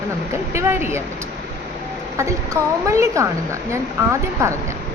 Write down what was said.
നമുക്ക് ഡിവൈഡ് ചെയ്യാൻ പറ്റും. അതിൽ കോമൺലി കാണുന്ന, ഞാൻ ആദ്യം പറഞ്ഞ